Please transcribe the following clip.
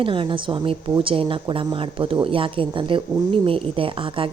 ನಾರಾಯಣ ಸ್ವಾಮಿ ಪೂಜೆಯನ್ನು ಕೂಡ ಮಾಡ್ಬೋದು. ಯಾಕೆ ಅಂತಂದರೆ ಹುಣ್ಣಿಮೆ ಇದೆ, ಹಾಗಾಗಿ.